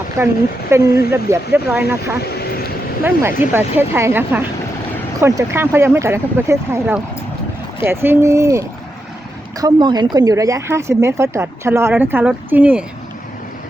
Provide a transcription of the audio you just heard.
กันเป็นระเบียบเรียบร้อยนะคะ ไม่เหมือนที่ประเทศไทยนะคะ คนจะข้ามเขายังไม่จอดนะคะประเทศไทยเรา แต่ที่นี่ เขามองเห็นคนอยู่ระยะ 50 เมตรเขาจอดชะลอแล้วนะคะรถที่นี่